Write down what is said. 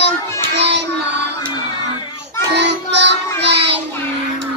Lên mò mò, lên cốc gai.